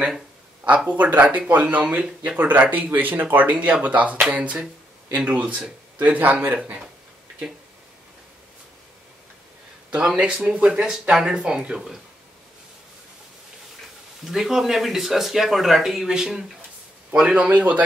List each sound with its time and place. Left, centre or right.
0.8 s speech: right
3.4 s speech: right
10.1 s speech: centre
10.8 s speech: centre
14.2 s speech: centre
17.4 s speech: right